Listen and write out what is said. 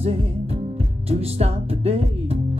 To start the day.